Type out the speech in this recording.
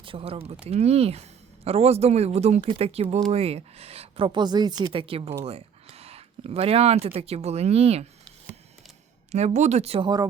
Цього робити. Ні. Роздуми, думки такі були, пропозиції такі були, варіанти такі були. Ні. Не буду цього робити.